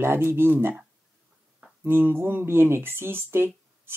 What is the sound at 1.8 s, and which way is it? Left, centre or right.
Speech, right.